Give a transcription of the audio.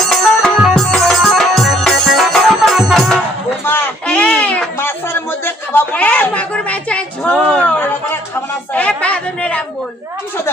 বৌমা, মাছের মধ্যে খাওয়াবো না। মাগুর মাছের ঝোল। খাবো না। এ বাদনের আম্বুল। কি?